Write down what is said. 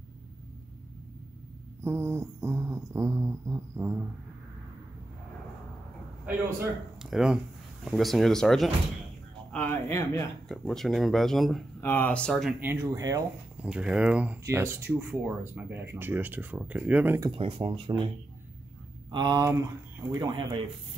How you doing, sir? How you doing? I'm guessing you're the sergeant? I am, yeah. Okay. What's your name and badge number? Sergeant Andrew Hale. Andrew Hale. GS24 is my badge number. GS24. Okay. Do you have any complaint forms for me? We don't have a